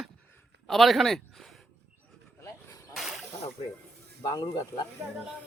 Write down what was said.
আবার এখানে। বাংলু কাতলা।